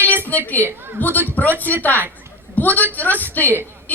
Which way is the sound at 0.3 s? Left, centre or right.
Left.